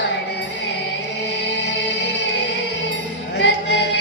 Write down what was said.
கர்த்தர்.